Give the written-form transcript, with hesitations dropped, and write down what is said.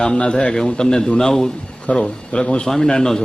ગામના થયા કે હું તમને ધૂનાવું ખરો? એટલે હું સ્વામિનારાયણનો છું.